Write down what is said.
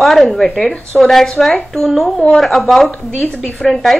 or inverted. So that's why to know more about these different types,